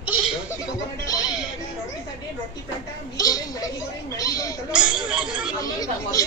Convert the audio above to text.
Roti kosong ada, roti telur ada, roti sardin, roti prata, mi goreng, Maggi goreng, Maggi goreng telur ada, nasi lemak, nasi goreng.